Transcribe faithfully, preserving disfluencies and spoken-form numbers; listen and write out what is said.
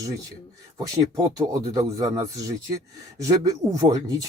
Życie. Właśnie po to oddał za nas życie, żeby uwolnić.